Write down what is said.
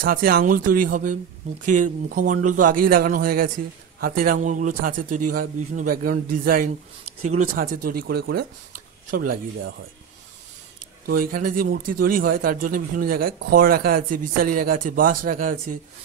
ছাঁচে আঙুল তৈরি হবে, মুখের মুখমণ্ডল তো আগেই লাগানো হয়ে গেছে, হাতের আঙুলগুলো ছাঁচে তৈরি হয়, বিভিন্ন ব্যাকগ্রাউন্ড ডিজাইন সেগুলো ছাঁচে তৈরি করে করে সব লাগিয়ে দেওয়া হয়। তো এখানে যে মূর্তি তৈরি হয় তার জন্য বিভিন্ন জায়গায় খড় রাখা আছে, বিচালি রাখা আছে, বাঁশ রাখা আছে।